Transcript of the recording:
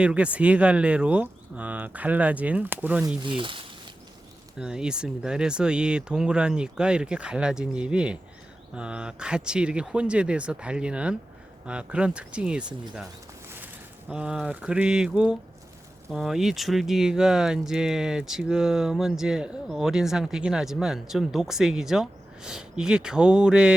이렇게 세 갈래로 갈라진 그런 잎이 있습니다. 그래서 이 동그란 잎과 이렇게 갈라진 잎이 같이 이렇게 혼재돼서 달리는 그런 특징이 있습니다. 그리고 이 줄기가 이제 지금은 이제 어린 상태긴 하지만 좀 녹색이죠. 이게 겨울에